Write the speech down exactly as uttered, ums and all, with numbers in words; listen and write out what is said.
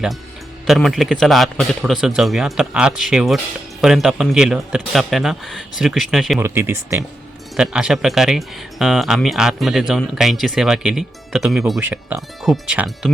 तर म्हटलं की चला आतमध्ये थोडंसं जाऊया. तर आत शेवटपर्यंत आपण गेलो तर तिथं आपल्याला श्रीकृष्णाची मूर्ती दिसते. तर अशा प्रकारे अ, आम्ही आतमध्ये जाऊन गायींची सेवा केली. तर तुम्ही बघू शकता, खूप छान. तुम्ही.